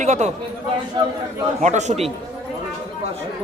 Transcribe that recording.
কত মটরশুঁটি?